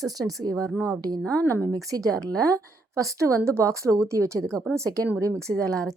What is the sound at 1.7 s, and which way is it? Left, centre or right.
A woman's voice, right.